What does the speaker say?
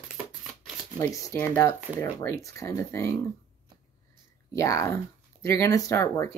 Like, stand up for their rights kind of thing. Yeah. They're going to start working.